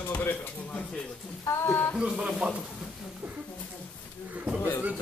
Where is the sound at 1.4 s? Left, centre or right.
Left.